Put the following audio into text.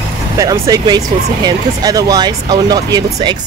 But I'm so grateful to him because otherwise I would not be able to.